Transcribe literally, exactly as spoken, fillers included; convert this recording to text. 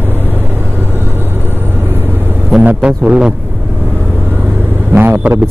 என்னத்த சொல்ல, நான் அப்புறம்.